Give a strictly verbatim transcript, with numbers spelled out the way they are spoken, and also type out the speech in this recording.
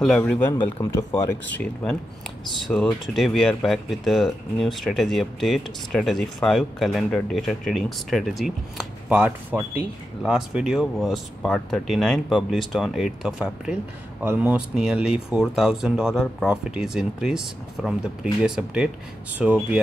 Hello everyone, welcome to Forex Trade One. So today we are back with a new strategy update, strategy five, calendar data trading strategy, part forty. Last video was part thirty-nine, published on eighth of April. Almost nearly four thousand dollars profit is increased from the previous update. So we